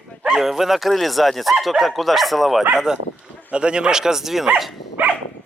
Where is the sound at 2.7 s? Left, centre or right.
Centre.